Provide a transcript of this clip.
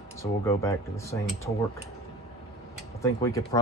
So we'll go back to the same torque. I think we could